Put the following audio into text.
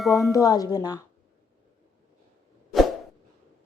গন্ধ আসবে না।